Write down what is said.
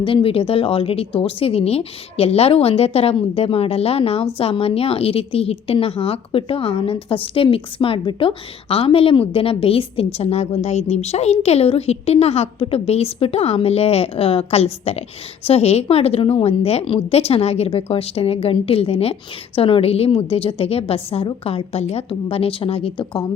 ಮುಂದಿನ ವೀಡಿಯೋದಲ್ಲಿ ಆಲ್ರೆಡಿ ತೋರಿಸಿದ್ದೀನಿ. ಎಲ್ಲರೂ ಒಂದೇ ಥರ ಮುದ್ದೆ ಮಾಡಲ್ಲ. ನಾವು ಸಾಮಾನ್ಯ ಈ ರೀತಿ ಹಿಟ್ಟನ್ನು ಹಾಕಿಬಿಟ್ಟು ಆನಂತರ ಫಸ್ಟೇ ಮಿಕ್ಸ್ ಮಾಡಿಬಿಟ್ಟು ಆಮೇಲೆ ಮುದ್ದೆನ ಬೇಯಿಸ್ತೀನಿ ಚೆನ್ನಾಗಿ ಒಂದು 5 ನಿಮಿಷ. ಇನ್ನು ಕೆಲವರು ಹಿಟ್ಟನ್ನು ಹಾಕ್ಬಿಟ್ಟು ಬೇಯಿಸ್ಬಿಟ್ಟು ಆಮೇಲೆ ಕಲಿಸ್ತಾರೆ. ಸೊ ಹೇಗೆ ಮಾಡಿದ್ರೂ ಒಂದೇ, ಮುದ್ದೆ ಚೆನ್ನಾಗಿರಬೇಕು ಅಷ್ಟೇ, ಗಂಟಿಲ್ದೇ. ಸೊ ನೋಡಿ, ಇಲ್ಲಿ ಮುದ್ದೆ ಜೊತೆಗೆ ಬಸ್ಸಾರು, ಕಾಳು ಪಲ್ಯ ತುಂಬಾ ಚೆನ್ನಾಗಿತ್ತು.